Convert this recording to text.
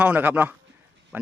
เฮานะครับเนาะ